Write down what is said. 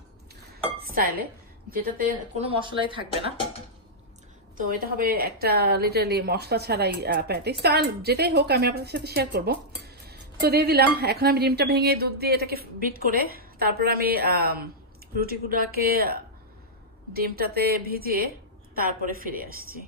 স্টাইলে, যেটাতে কোনো মশলাই থাকবে না। তো এটা হবে একটা লিটারালি মশলা ছাড়াই প্যাটিস। তো যেটাই হোক আমি আপনাদের সাথে শেয়ার করব। তো দিয়ে দিলাম। এখন আমি ডিমটা ভেঙে দুধ দিয়ে এটাকে বিট করে তারপর আমি রুটিগুলোকে ডিমটাতে ভিজিয়ে তারপরে ফিরে আসছি।